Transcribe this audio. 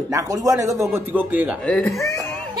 Na kũrigwo nĩ gĩthũngũ ti gũkĩga.